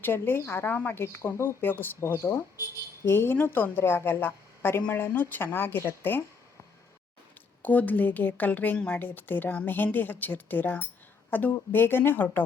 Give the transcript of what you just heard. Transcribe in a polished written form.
ಫ್ರಿಜ್ಜಲ್ಲಿ ಆರಾಮಾಗಿ ಇಟ್ಕೊಂಡು ಉಪಯೋಗಿಸ್ಬಹುದು, ಏನೂ ತೊಂದರೆ ಆಗಲ್ಲ, ಪರಿಮಳನೂ ಚೆನ್ನಾಗಿರುತ್ತೆ. ಕೂದಲಿಗೆ ಕಲರಿಂಗ್ ಮಾಡಿರ್ತೀರ, ಮೆಹಂದಿ ಹಚ್ಚಿರ್ತೀರ, ಅದು ಬೇಗನೆ ಹೊರಟೋಗುತ್ತೆ.